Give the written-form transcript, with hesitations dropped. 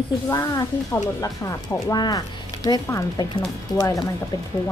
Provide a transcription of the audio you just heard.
คิดว่าที่เขาลดราคาเพราะว่าด้วยความเป็นขนมถ้วยแล้วมันก็เป็นถ้